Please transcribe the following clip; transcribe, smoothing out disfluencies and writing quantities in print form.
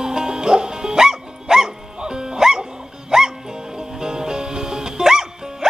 (no speech)